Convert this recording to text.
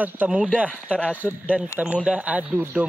Termudah terasut dan termudah adu domba.